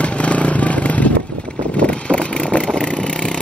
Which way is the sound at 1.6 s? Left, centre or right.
Left.